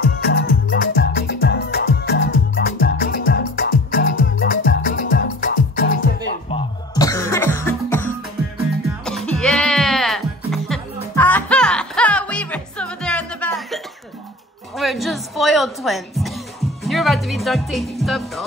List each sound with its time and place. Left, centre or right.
0.2 s music: left
6.5 s music: centre
14.8 s music: centre